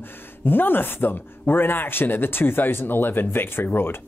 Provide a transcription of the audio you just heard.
None of them were in action at the 2011 Victory Road.